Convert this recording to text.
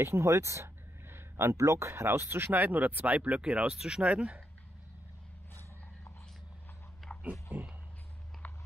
Eichenholz einen Block rauszuschneiden oder zwei Blöcke rauszuschneiden.